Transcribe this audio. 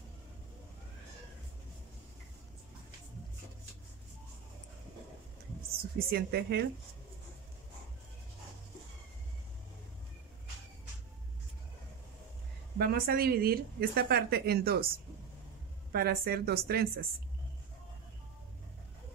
Suficiente gel. Vamos a dividir esta parte en dos para hacer dos trenzas.